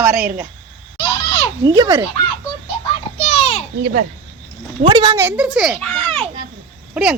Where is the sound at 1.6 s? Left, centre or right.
Centre.